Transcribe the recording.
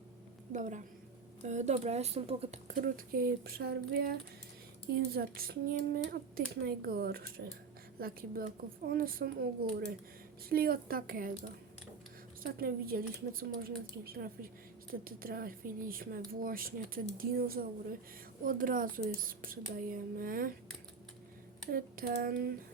Dobra. Dobra, jestem po krótkiej przerwie i zaczniemy od tych najgorszych Lucky Blocków. One są u góry, czyli od takiego. Ostatnio widzieliśmy, co można z nich trafić. Niestety trafiliśmy właśnie te dinozaury. Od razu je sprzedajemy. Ten.